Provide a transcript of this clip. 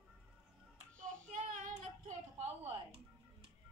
ٹوکیا لتھے کھپاؤ آئے۔